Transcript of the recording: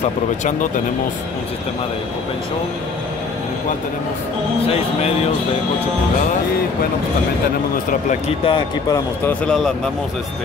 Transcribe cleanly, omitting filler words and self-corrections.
Aprovechando, tenemos un sistema de Open Show en el cual tenemos 6 medios de 8 pulgadas. Y bueno, pues también tenemos nuestra plaquita aquí para mostrársela. La andamos